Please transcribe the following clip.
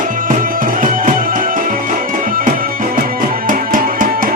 (no speech)